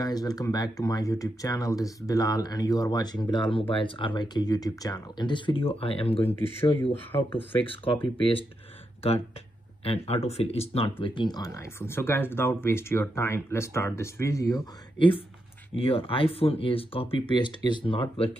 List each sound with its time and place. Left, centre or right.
0.0 s speech: centre
9.8 s speech: left